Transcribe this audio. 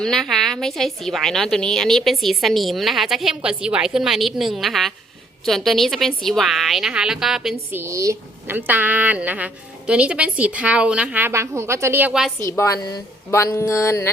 นะคะ ไม่ใช่สีหวายเนาะตัวนี้ อันนี้เป็นสีสนิมนะคะ จะเข้มกว่าสีหวายขึ้นมานิดนึงนะคะ ส่วนตัวนี้จะเป็นสีหวายนะคะ แล้วก็เป็นสีน้ำตาลนะคะ ตัวนี้จะเป็นสีเทานะคะ บางคนก็จะเรียกว่าสีบอลบอลเงิน